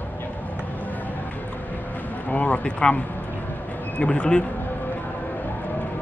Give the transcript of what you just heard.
Oh, roti crumb. Ya basically.